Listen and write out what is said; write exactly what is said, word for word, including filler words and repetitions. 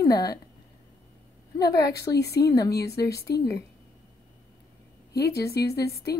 That. I've never actually seen them use their stinger. He just used his stinger.